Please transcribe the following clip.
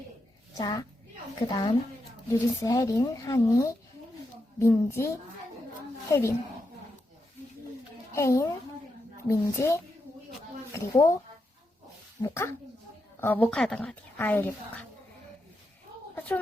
자, 그 다음 뉴진스 해린, 하니, 민지, 혜린, 혜인, 민지, 그리고 모카? 모카였던 것 같아요. 아이리 모카. 좀.